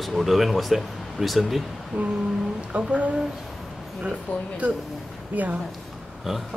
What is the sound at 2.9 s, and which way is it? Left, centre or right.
Speech, right.